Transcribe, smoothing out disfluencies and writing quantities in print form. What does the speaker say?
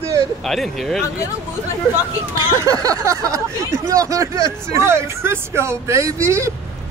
Did. I didn't hear it. I'm gonna lose my fucking mind. No, they're dead serious. Look, Crisco, baby.